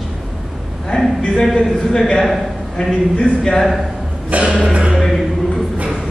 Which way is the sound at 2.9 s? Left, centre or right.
Left.